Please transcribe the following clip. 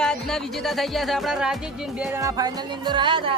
આજના વિજેતા થઈ ગયા છે આપણા રાજેશજી. બે જણા ફાઇનલ ની અંદર આયા હતા.